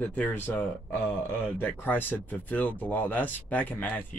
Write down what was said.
That there's that Christ had fulfilled the law. That's back in Matthew.